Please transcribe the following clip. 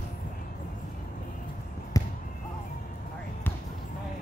Sorry.